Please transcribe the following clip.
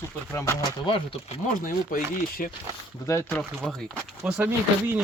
Супер прям багато важить, тобто можна йому, по ідеї, ще додати трохи ваги. По самій кабіні.